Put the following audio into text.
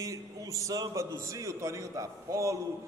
Um samba do Zinho, Toninho da Apolo.